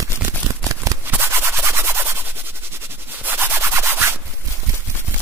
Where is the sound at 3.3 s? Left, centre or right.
Right.